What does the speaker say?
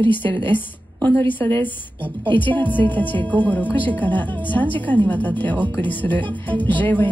クリステルです。小野リサです。1月1日午後6時から3時間にわたってお送りする J-Wave。